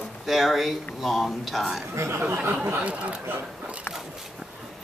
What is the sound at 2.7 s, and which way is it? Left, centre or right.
Speech, right.